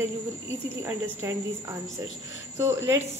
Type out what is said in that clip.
Then you will easily understand these answers. So let's